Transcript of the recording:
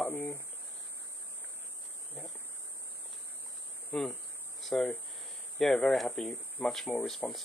Button. Yeah. So yeah, very happy, much more responsive.